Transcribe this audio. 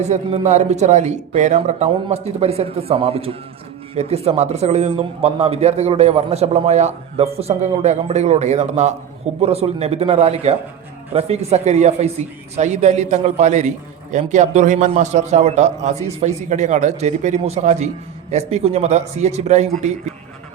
പരിസരത്ത് നിന്ന് ആരംഭിച്ച റാലി പേരാമ്പ്ര ടൗൺ മസ്ജിദ് പരിസരത്ത് സമാപിച്ചു. വ്യത്യസ്ത മദ്രസകളിൽ നിന്നും വന്ന വിദ്യാർത്ഥികളുടെ വർണ്ണശബളമായ ദഫ് സംഘങ്ങളുടെ അകമ്പടികളോടെ നടന്ന ഹുബ്ബു റസൂൽ നബിദിന റാലിക്ക് റഫീഖ് സക്കരിയ ഫൈസി, സയ്യിദ് അലി തങ്ങൾ Paleri, MK Abdurahiman master Chavatta, Azeez Faizy Kadiyangad, Cheripperi Musa Haji, SP Kunhammad, CH Ibrahimkutty.